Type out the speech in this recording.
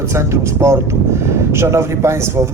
Centrum Sportu. Szanowni Państwo, w